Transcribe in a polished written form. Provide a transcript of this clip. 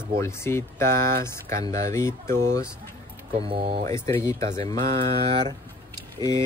Bolsitas, candaditos, como estrellitas de mar.